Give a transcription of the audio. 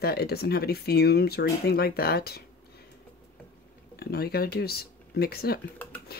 That it doesn't have any fumes or anything like that. And all you gotta do is mix it up.